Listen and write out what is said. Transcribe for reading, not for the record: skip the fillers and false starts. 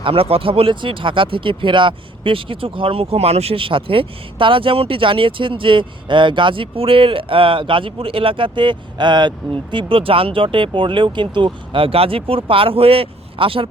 আমরা কথা বলেছি ঢাকা থেকে ফেরা বেশ কিছু ঘরমুখো মানুষের সাথে। তারা যেমনটি জানিয়েছেন যে গাজীপুর এলাকাতে তীব্র যানজটে পড়লেও কিন্তু গাজীপুর পার হয়ে আসার